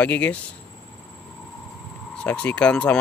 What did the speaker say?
Lagi guys. Saksikan sama.